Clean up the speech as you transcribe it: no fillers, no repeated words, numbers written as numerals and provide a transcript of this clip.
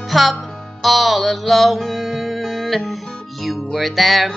Pub all alone. You were there.